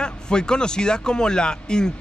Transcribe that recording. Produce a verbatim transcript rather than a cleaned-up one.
Fue conocida como la